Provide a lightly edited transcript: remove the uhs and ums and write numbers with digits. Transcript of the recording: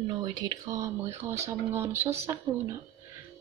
Nồi thịt kho mới kho xong ngon xuất sắc luôn ạ.